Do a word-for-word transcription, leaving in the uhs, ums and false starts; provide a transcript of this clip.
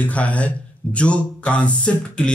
लिखा है जो कॉन्सेप्ट क्लियर।